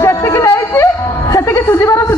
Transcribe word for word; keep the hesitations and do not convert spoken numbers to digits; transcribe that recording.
ଯେତିକି ନେଇଛି ସେତିକି ସୁଝିବାର।